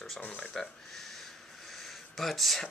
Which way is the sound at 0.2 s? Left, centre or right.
Left.